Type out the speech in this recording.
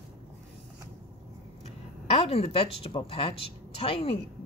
Out in the vegetable patch, Tiny